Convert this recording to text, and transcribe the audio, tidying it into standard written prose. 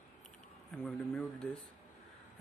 I'm going to mute this.